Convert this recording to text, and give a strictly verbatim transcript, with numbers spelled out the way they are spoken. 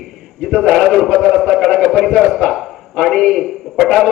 जिथं झाडाझुडपाचा रस्ता, कडाकपारीचा रस्ता आणि पठार.